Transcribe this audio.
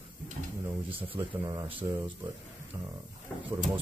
We just inflicting on ourselves, but for the most